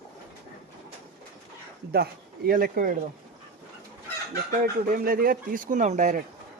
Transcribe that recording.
దా ఇక లెక్క పెడదాం. లెక్క పెట్టుడు ఏం లేదు, ఇక తీసుకుందాం డైరెక్ట్.